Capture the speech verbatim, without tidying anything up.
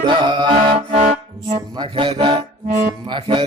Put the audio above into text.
కుసుమహర కుసుమహర.